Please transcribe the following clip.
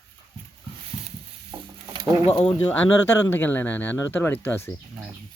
ও আনোয়ারতার থেকে না, আনোয়ারতার বাড়িতে তো আছে।